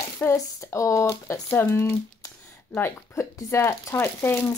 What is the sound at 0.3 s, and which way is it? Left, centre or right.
Speech, left.